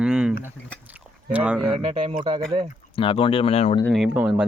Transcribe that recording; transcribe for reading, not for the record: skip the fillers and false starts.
ಎರಡನೇ ಟೈಮ್ ಊಟ ಆಗದೆ. ನಾ ಹೊಂಟಿದ್ರೆ ಮನೆ ನೋಡಿದ್ದೀನಿ.